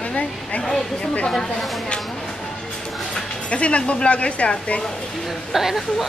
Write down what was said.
Ay, Gusto mo pagalitan ako na mo? Kasi nagbo-vlogger si ate. Tangina ko.